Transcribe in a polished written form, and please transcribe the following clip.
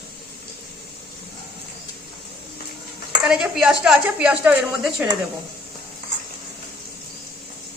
এখানে যে পেঁয়াজটা আছে পেঁয়াজটাও এর মধ্যে ছেড়ে দেবো।